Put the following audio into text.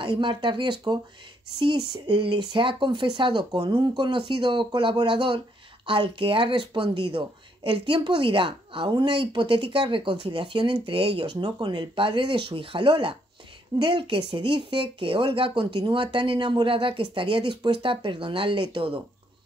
Y Marta Riesco sí se ha confesado con un conocido colaborador al que ha respondido: el tiempo dirá, a una hipotética reconciliación entre ellos, ¿no?, con el padre de su hija Lola, del que se dice que Olga continúa tan enamorada que estaría dispuesta a perdonarle todo.